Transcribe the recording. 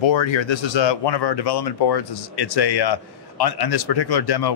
Board here. This is one of our development boards. It's on this particular demo,